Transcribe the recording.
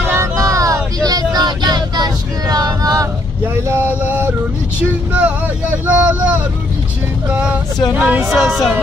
Rana, Digeza gel taş kırana. Yaylaların içinde, yaylaların içinde. Seni sen.